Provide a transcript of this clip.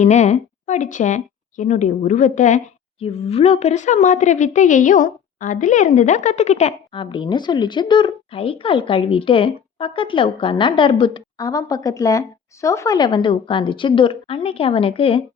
படித்தேன். என்னுடைய உருவத்தை இவ்வளோ பெருசாக மாத்துற வித்தையையும் அதுல இருந்து தான் கற்றுக்கிட்டேன் அப்படின்னு சொல்லிச்சு துர். கை கால் கழுவிட்டு பக்கத்தில் உட்கார்ந்தான் டர்புத். அவன் பக்கத்தில் சோஃபால வந்து உட்காந்துச்சு துர். அன்னைக்கு அவனுக்கு